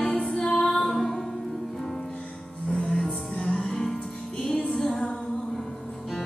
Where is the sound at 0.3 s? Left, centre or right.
Centre.